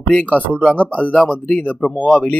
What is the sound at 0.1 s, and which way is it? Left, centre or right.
Speech, left.